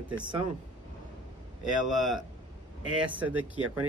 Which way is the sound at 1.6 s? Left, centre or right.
Centre.